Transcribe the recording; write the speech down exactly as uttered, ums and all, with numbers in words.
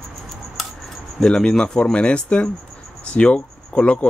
De la misma forma en este, si yo coloco